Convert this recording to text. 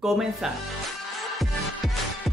Comenzar.